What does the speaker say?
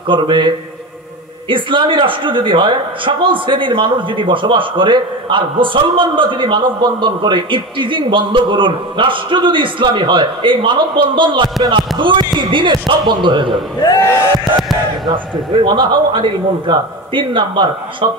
করবে। ইসলামী রাষ্ট্র যদি হয়, সকল শ্রেণীর মানুষ যদি বসবাস করে, আর মুসলমানরা যদি মানববন্ধন করে, ইফটিজিং বন্ধ করুন, রাষ্ট্র যদি ইসলামী হয়, এই মানববন্ধন লাগবে না, 2 দিনে সব বন্ধ হয়ে যাবে। রাষ্ট্র ওয়ানাহাউ আনিল মুনকার। 3 নাম্বার, সৎ।